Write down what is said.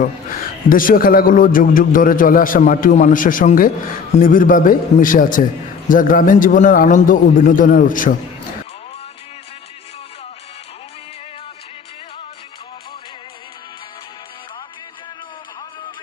দেশীয় খেলাগুলো যুগ যুগ ধরে চলে আসা মাটি ও মানুষের সঙ্গে নিবিড়ভাবে মিশে আছে, যা গ্রামীণ জীবনের আনন্দ ও বিনোদনের উৎস।